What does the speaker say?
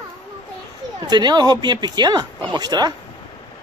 Não tem aqui, ó. Não tem nem uma roupinha pequena pra mostrar?